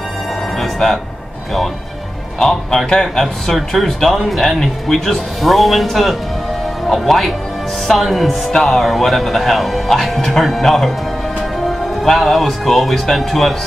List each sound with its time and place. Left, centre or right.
2.3 s speech: centre
12.0 s speech: centre